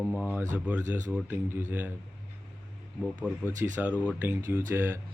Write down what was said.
માં જબરજસ્ત વોટિંગ થયું છે. બપોર પછી સારું વોટિંગ થયું છે.